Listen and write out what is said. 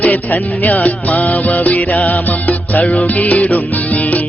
ധന്യാത്മാവവിരാമം തഴുകിയിടും നീ.